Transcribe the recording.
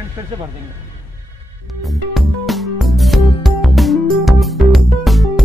फिर से भर देंगे।